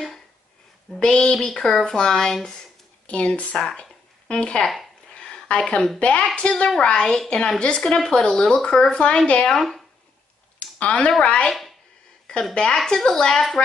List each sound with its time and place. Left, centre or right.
0.9 s a woman's voice: centre
3.1 s speech: left
3.5 s speech: centre
5.1 s a sound: left
5.9 s speech: left
6.8 s a woman's voice: centre
9.5 s speech: centre
10.6 s a sound: left
11.1 s a woman's voice: centre